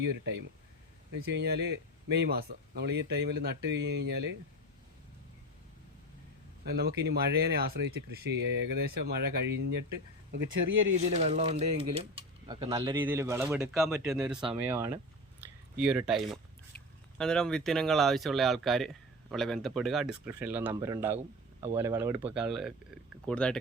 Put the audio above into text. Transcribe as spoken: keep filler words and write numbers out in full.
ഈ ഒരു ടൈം എന്ന് വെച്ച് കഴിഞ്ഞാൽ മെയ് മാസം നമ്മൾ ഈ ടൈമിൽ നട്ട് കഴിഞ്ഞ് കഴിഞ്ഞാൽ നമുക്കിനി മഴേനെ ആശ്രയിച്ച് കൃഷി ചെയ്യുക. ഏകദേശം മഴ കഴിഞ്ഞിട്ട് നമുക്ക് ചെറിയ രീതിയിൽ വെള്ളം ഉണ്ടെങ്കിലും നമുക്ക് നല്ല രീതിയിൽ വിളവെടുക്കാൻ പറ്റുന്ന ഒരു സമയമാണ് ഈ ഒരു ടൈം. അന്നേരം വിത്തിനങ്ങൾ ആവശ്യമുള്ള ആൾക്കാർ നമ്മളെ ബന്ധപ്പെടുക. ഡിസ്ക്രിപ്ഷനിലെ നമ്പറുണ്ടാകും. അതുപോലെ വിളവെടുപ്പൊക്കെ കൂടുതലായിട്ട്.